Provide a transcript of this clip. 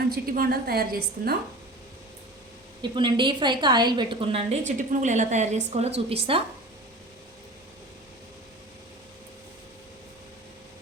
చిట్టి బొండాలు తయారు చేసుకుందాం. ఇప్పుడు నేను డీప్ ఫ్రైకి ఆయిల్ పెట్టుకున్నాండి. చిట్టి పునుగులు ఎలా తయారు చేసుకోవాలో చూపిస్తా.